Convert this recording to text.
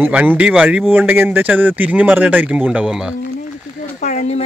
വണ്ടി വഴി പോകണ്ടെങ്കിൽ എന്താ വെച്ചാൽ അത് തിരിഞ്ഞു മറിഞ്ഞിട്ടായിരിക്കും പോകണ്ടാവും അമ്മ. പഴനി.